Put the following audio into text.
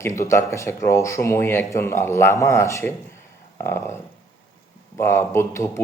কিন্তু তার কাছে এক রহস্যময়ী একজন লামা আসে, বা বৌদ্ধ।